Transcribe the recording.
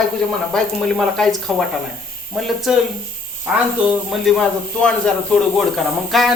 बायकोच्या म्हणा, बायको म्हणली मला काहीच खाऊ वाटा नाही. म्हणलं चल आणतो. म्हणली माझं तोंड जरा थोडं गोड करा. मग काय?